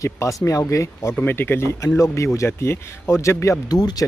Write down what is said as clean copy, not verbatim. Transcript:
के पास में आओगे ऑटोमेटिकली अनलॉक भी हो जाती है। और जब भी आप दूर चले